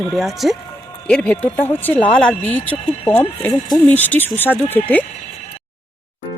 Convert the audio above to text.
ধরে আছে। এর ভেতরটা হচ্ছে লাল আর বীজও খুব কম এবং খুব মিষ্টি সুস্বাদু খেতে।